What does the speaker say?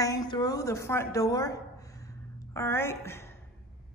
Came through the front door. All right.